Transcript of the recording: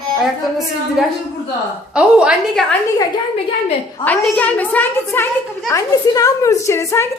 Ayaklarını sildiler. Burada. Oo anne gel, anne gel, gelme gelme. Anne gelme, sen git, sen git. Anne seni almıyoruz içeri, sen git.